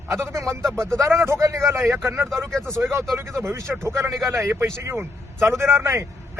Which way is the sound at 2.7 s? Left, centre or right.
Right.